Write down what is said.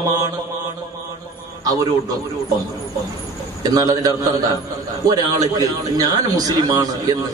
അവരോടൊപ്പം. എന്നാൽ അതിന്റെ അർത്ഥം എന്താ? ഒരാൾക്ക് ഞാൻ മുസ്ലിമാണ് എന്ന്